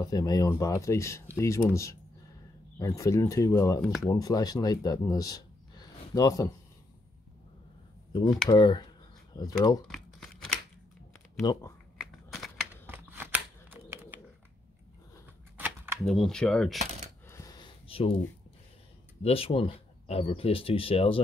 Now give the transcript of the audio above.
Lithium ion batteries. These ones aren't feeling too well. That one's one flashing light, that one is nothing. They won't power a drill. No. And they won't charge. So this one I've replaced two cells.